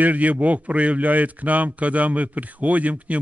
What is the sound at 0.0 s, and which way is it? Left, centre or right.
A man's voice, right.